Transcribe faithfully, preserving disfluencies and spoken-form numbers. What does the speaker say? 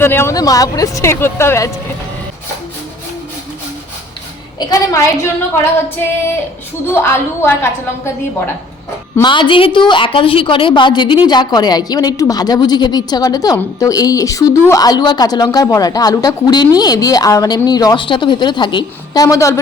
নেই, আমাদের মায়াপুরে স্টে করতে হবে আজকে। এখানে মায়ের জন্য করা হচ্ছে শুধু আলু আর কাঁচা লঙ্কা দিয়ে বড়া। মা যেহেতু একাদশী করে বা যেদিনই যা করে আর কি, মানে একটু ভাজাভুজি খেতে ইচ্ছা করে, তো তো এই শুধু আলু আর কাঁচা লঙ্কার বড়াটা, আলুটা কুড়ে নিয়ে দিয়ে, মানে এমনি রসটা তো ভেতরে থাকেই, তার মধ্যে অল্প।